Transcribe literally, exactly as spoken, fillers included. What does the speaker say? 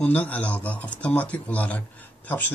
Bundan əlavə avtomatik olaraq tapşırıq.